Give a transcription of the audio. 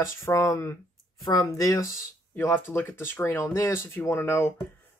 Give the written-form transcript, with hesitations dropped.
From this, you'll have to look at the screen on this if you want to know